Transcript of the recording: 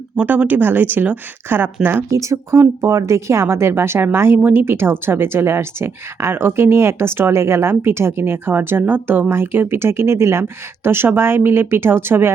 মোটামুটি ভালোই ছিল, খারাপ না। কিছুক্ষণ পর দেখি আমাদের বাসার মাহিমণি পিঠা উৎসবে চলে আসছে, আর ওকে নিয়ে একটা স্টলে গেলাম পিঠা কিনে খাওয়ার জন্য। তো মাহিকেও পিঠা কিনে দিলাম। তো সবাই মিলে পিঠা উৎসবে।